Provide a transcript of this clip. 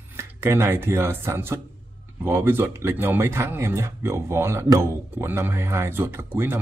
Cây này thì sản xuất vỏ với ruột lệch nhau mấy tháng em nhé. Ví dụ vỏ là đầu của năm 22, ruột là cuối năm.